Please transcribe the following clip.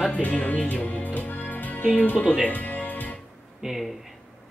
8.2の24ビットっていうことで、